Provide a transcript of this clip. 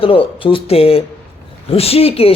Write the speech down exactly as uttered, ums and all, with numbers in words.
లో చూస్తే ఋషికేశ్.